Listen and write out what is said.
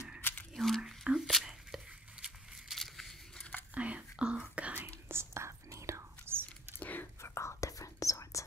Your outfit. I have all kinds of needles for all different sorts.